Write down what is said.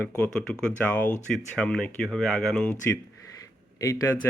কতটুকু যাওয়া উচিত সামনে, কিভাবে আগানো উচিত, এইটা।